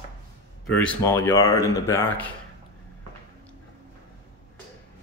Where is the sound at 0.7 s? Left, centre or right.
Centre.